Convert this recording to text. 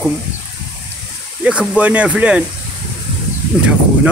ياك أنا فلان انت خونا.